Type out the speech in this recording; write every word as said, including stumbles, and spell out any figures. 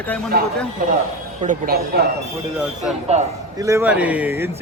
काय म्हणत होत्या? पुढे पुढे. पुढे जाऊ चालेल. ती लय भारी.